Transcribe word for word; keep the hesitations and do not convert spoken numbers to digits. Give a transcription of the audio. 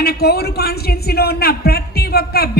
మన కోవూరు కాన్స్టిట్యున్సీలో ఉన్న ప్రతి ఒక్క.